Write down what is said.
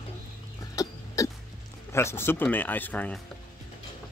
Have some Superman ice cream.